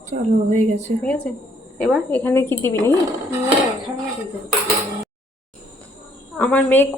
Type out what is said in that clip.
চলো, হয়ে গেছে। ঠিক আছে, এবার এখানে কি দিবি নাকি? না, এখানে কি দেবো? আমার মেয়ে।